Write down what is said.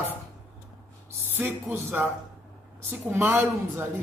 Siku maalum za.